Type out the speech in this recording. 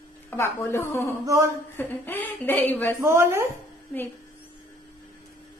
अब आप बोलो। बोल। नहीं बस। बोल। नहीं।